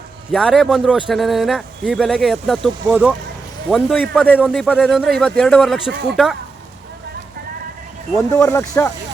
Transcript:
ಯಾರೇ ಬಂದರೂ ಅಷ್ಟೇನೆ ಈ ಬೆಲೆಗೆ ಎತ್ತನ ತುಕ್ಬೋದು. 1.25, 1.25 ಅಂದರೆ ಇವತ್ತು 2.5 ಲಕ್ಷದ ಕೂಟ, 1.5 ಲಕ್ಷ.